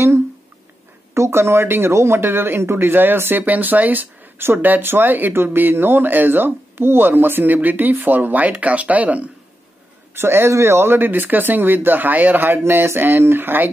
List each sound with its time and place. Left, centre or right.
1.1 s speech: right
10.1 s speech: right